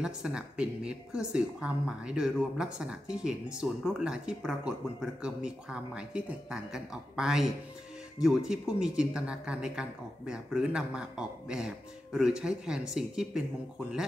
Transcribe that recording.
ลักษณะเป็นเม็ดเพื่อสื่อความหมายโดยรวมลักษณะที่เห็นส่วนลวดลายที่ปรากฏบนประเกิมมีความหมายที่แตกต่างกันออกไป อยู่ที่ผู้มีจินตนาการในการออกแบบหรือนำมาออกแบบ หรือใช้แทนสิ่งที่เป็นมงคลและ